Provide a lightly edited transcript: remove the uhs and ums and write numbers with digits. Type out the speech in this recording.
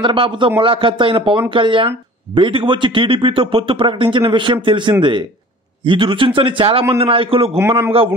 చంద్రబాబుతో ములాఖత్ అయిన పవన్ కళ్యాణ్ బయటకు వచ్చి టీడీపీతో పొత్తు ప్రకటించిన విషయం తెలిసిందే. ఇది రుచించని చాలా మంది నాయకులు గుమ్మనంగా.